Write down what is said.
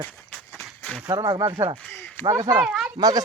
सरा माग, माग सरा, माग सरा, माग.